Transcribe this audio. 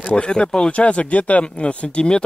Это получается где-то сантиметров.